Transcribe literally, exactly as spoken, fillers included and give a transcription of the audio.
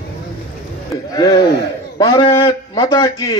Jai. Bharat Mata Ki.